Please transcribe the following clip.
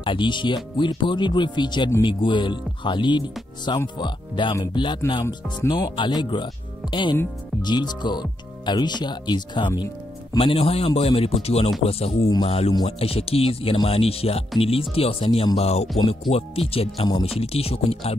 Alicia will reportedly featured Miguel, Khalid, Sampha, Diamond Platnumz, Snoh Aalegra and Jill Scott. Alicia is coming. Maneno hayo ambayo yameripotiwa na ukurasa huu maalum wa Alicia Keys yanamaanisha ni listi ya wasanii ambao wamekuwa featured ama wameshirikishwa kwenye.